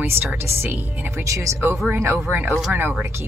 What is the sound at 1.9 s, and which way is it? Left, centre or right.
Speech, right.